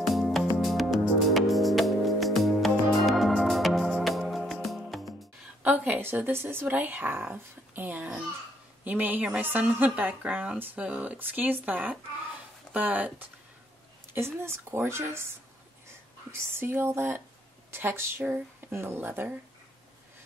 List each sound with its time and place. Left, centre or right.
0.0 s music: centre
5.6 s a woman's voice: right
14.1 s speech: right
16.3 s speech: right